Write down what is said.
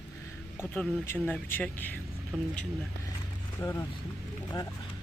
Kutunun içinde bir çek. Kutunun içinde görünsün. Ve